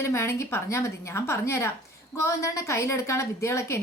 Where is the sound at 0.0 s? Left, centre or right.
Left.